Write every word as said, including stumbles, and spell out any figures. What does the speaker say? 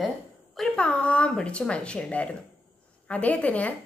ഒരു പാവം പിടിച്ച മനുഷ്യനുണ്ടായിരുന്നു. അദ്ദേഹത്തിന്.